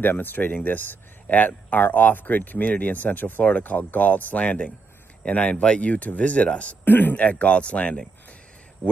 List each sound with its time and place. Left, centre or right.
0.0 s speech: left
6.8 s speech: left